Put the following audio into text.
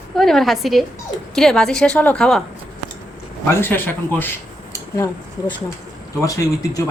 ওরে আমার হাসি রে। কিরে বাজি শেষ হলো খাওয়া? বাজি শেষ, এখন গোশ। না গোশ না। তোমার সেই ঐতিহ্য।